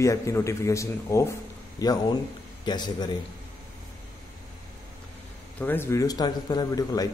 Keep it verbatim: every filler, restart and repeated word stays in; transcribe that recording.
App की notification of या on कैसे करें। तो guys video start करने से पहले वीडियो को लाइक।